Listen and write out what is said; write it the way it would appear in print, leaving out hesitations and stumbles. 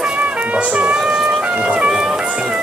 場所だと思うんですね。